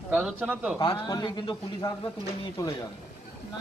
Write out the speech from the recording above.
কাজ হচ্ছে না তো? কাজ করলেই কিন্তু পুলিশ আসবে, তুলে নিয়ে চলে যাবে।